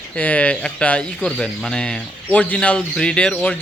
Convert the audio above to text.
একটা ই করবেন, মানে অরিজিনাল ব্রিডের।